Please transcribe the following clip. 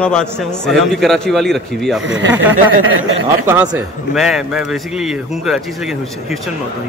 से हूँ। सेहत भी कराची वाली रखी हुई आपने। आप कहाँ से? मैं बेसिकली हूँ कराची से, लेकिन ह्यूस्टन में होता हूँ।